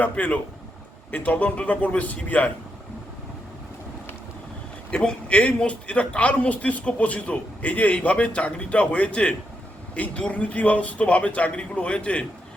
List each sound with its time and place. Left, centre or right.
0.0 s a man's voice: left
4.9 s a man's voice: centre